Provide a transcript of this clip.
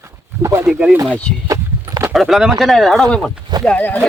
ઉપાધિ કરી માસી. હડો પેલા મહેમાન છે ને, હડો મહેમાન.